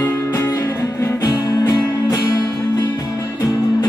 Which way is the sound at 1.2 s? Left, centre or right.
Left.